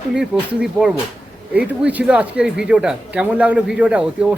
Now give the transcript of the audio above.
তুলির প্রস্তুতি পর্ব। এইটুকুই ছিল আজকের এই ভিডিওটা। কেমন লাগলো ভিডিওটা অতি অবশ্যই।